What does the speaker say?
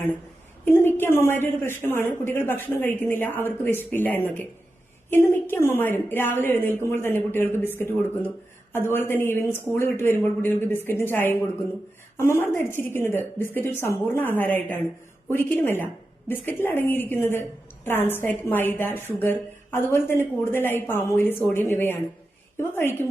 ഇന്ന് മിക്ക അമ്മമാരുടെ ഒരു പ്രശ്നമാണ് കുട്ടികൾ ഭക്ഷണം കഴിക്കുന്നില്ല, അവർക്ക് വിശപ്പില്ല എന്നൊക്കെ. ഇന്ന് മിക്ക അമ്മമാരും രാവിലെ എഴുന്നേൽക്കുമ്പോൾ തന്നെ കുട്ടികൾക്ക് ബിസ്ക്കറ്റ് കൊടുക്കുന്നു. അതുപോലെ തന്നെ ഈവനിങ് സ്കൂൾ വിട്ട് വരുമ്പോൾ കുട്ടികൾക്ക് ബിസ്ക്കറ്റും ചായയും കൊടുക്കുന്നു. അമ്മമാർ ധരിച്ചിരിക്കുന്നത് ബിസ്ക്കറ്റ് ഒരു സമ്പൂർണ്ണ ആഹാരമായിട്ടാണ്. ഒരിക്കലുമല്ല. ബിസ്ക്കറ്റിൽ അടങ്ങിയിരിക്കുന്നത് ട്രാൻസ്ഫാറ്റ്, മൈദ, ഷുഗർ, അതുപോലെ തന്നെ കൂടുതലായി palm oil, sodium ഇവയാണ്. ഇവ കഴിക്കുമ്പോൾ